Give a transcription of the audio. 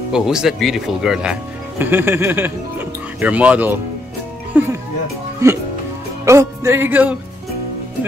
Oh, who's that beautiful girl, huh? Your model. Yeah. Oh, there you go.